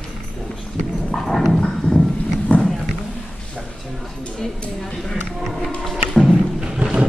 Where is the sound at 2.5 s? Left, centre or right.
Left.